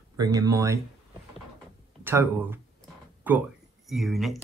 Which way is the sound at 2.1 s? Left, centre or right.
Centre.